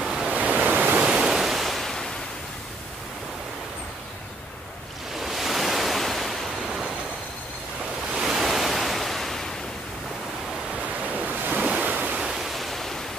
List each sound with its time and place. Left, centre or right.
0.0 s waves: centre
0.3 s waves: right
1.2 s waves: centre
5.2 s waves: centre
8.1 s waves: centre
11.1 s waves: right
12.2 s pink noise: centre